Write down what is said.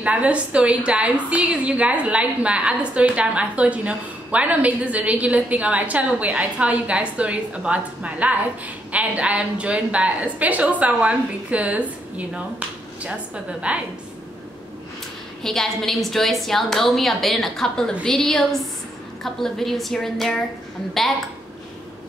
Another story time. Seeing as you guys liked my other story time, I thought, you know, why not make this a regular thing on my channel where I tell you guys stories about my life. And I am joined by a special someone because, you know, just for the vibes. Hey guys, my name is Joyce. Y'all know me. I've been in a couple of videos here and there. I'm back.